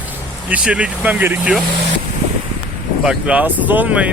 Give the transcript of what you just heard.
İş yerine gitmem gerekiyor. Bak, rahatsız olmayın.